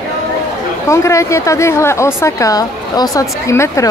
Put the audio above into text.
Konkrétně tadyhle Osaka, osacký metro.